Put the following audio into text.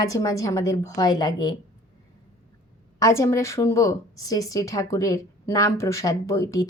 মাঝে মাঝে আমাদের ভয় লাগে। আজ আমরা শুনব শ্রী শ্রী ঠাকুরের নাম প্রসাদ বইটি।